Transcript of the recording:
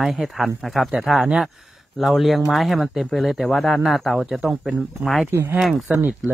ให้ทันนะครับ แต่ถ้าอันเนี้ยเราเรียงไม้ให้มันเต็มไปเลย แต่ว่าด้านหน้าเตาจะต้องเป็นไม้ที่แห้งสนิทเลย